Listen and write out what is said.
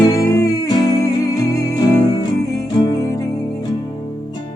(no speech)